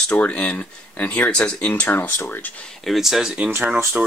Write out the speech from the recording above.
Stored in, and here it says internal storage. If it says internal storage,